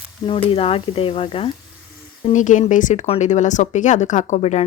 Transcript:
ನೋಡಿ, ಇದಾಗಿದೆ. ಇವಾಗ ಈಗೇನು ಬೇಯಿಸಿಟ್ಕೊಂಡಿದ್ದೀವಲ್ಲ ಸೊಪ್ಪಿಗೆ, ಅದಕ್ಕೆ ಹಾಕ್ಕೊಬಿಡೋಣ.